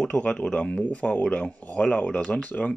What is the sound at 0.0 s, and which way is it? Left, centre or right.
Speech, left.